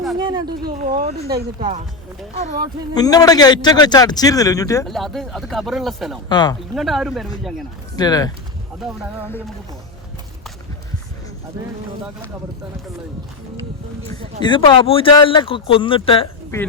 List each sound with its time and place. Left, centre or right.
0.2 s speech: centre
0.6 s speech: right
2.9 s a man's voice: centre
4.9 s speech: centre
6.2 s a man's voice: centre
6.7 s speech: centre
7.9 s a man's voice: centre
8.8 s speech: centre
14.4 s speech: centre